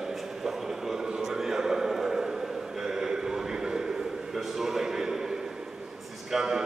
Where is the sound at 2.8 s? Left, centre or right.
Centre.